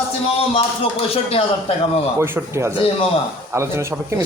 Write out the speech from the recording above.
মামা মাত্র 65,000 টাকা মামা। 65,000। জি মামা। আলোচনা সাপেক্ষে।